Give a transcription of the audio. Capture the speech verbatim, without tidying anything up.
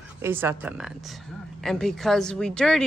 Exatamente. And because we dirty.